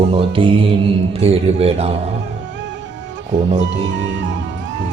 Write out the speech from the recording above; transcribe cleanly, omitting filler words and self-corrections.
কোনো দিন ফিরবে না, কোনো দিন।